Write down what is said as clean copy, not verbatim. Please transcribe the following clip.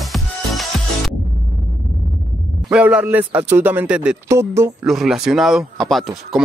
Voy a hablarles absolutamente de todo lo relacionado a patos, como